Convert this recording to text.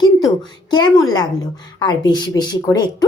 কিন্তু কেমন লাগলো, আর বেশি বেশি করে একটু।